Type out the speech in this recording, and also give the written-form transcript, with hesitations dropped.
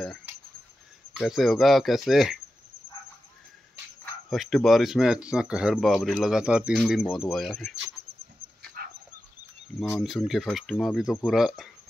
कैसे होगा कैसे? फर्स्ट बारिश में इतना कहर बाबरे, लगातार 3 दिन बहुत हुआ यार मानसून के फर्स्ट में। अभी तो पूरा।